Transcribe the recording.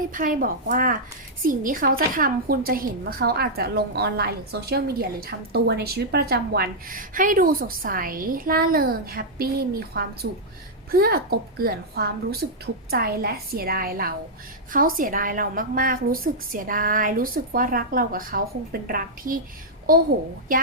ไพ่บอกว่าสิ่งที่เขาจะทำคุณจะเห็นว่าเขาอาจจะลงออนไลน์หรือโซเชียลมีเดียหรือทำตัวในชีวิตประจำวัน ให้ดูสดใส ร่าเริง happy มีความสุข เพื่อกลบเกลื่อนความรู้สึกทุกข์ใจและเสียดายเรา เขาเสียดายเรามากๆ รู้สึกเสียดาย รู้สึกว่ารักเรากับเขาคงเป็นรักที่ โอ้โห ยาก